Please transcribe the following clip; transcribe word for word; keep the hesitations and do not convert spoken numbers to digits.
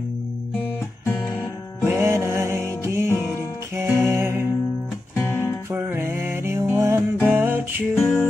When I didn't care for anyone but you.